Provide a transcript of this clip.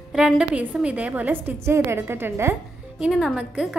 രണ്ട് പീസും ഇതേപോലെ സ്റ്റിച്ച് ചെയ്തെടുത്തിട്ടുണ്ട്. ഇനി നമുക്ക്